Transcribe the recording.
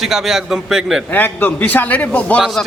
গাভী একদম প্রেগনেন্ট, একদম বিশাল, এর বড়।